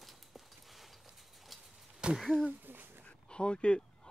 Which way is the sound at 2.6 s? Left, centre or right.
Right.